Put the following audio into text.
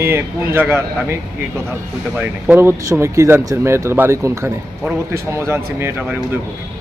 মেয়ে কোন জায়গার আমি এই কথা বলতে পারি নাই। পরবর্তী সময় কি জানছেন মেয়েটার বাড়ি কোনখানে? পরবর্তী সময় জানছি মেয়েটা বাড়ি উদয়পুর।